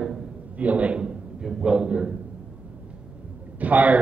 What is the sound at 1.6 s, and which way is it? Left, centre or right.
Speech, right.